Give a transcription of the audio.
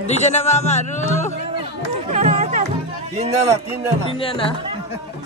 दुईजना मामाहरू। तिनजना, तिनजना। तिनजना।